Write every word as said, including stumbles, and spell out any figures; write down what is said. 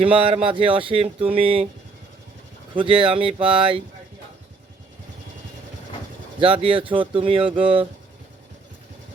সীমার মাঝে অসীম তুমি খুঁজে আমি পাই, যা দিয়েছ তুমিও গো।